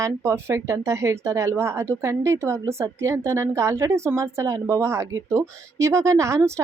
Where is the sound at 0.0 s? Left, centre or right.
Right.